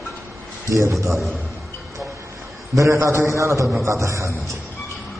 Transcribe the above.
ܗܝ ܒܝܕܥܝܐ. ܐܡܝܪܗ ܩܬܗ ܐܝܢܐ ܐܢܐ ܒܬ ܐܡܪܢ ܩܬܟ ܚܕ ܡܢܕܝ.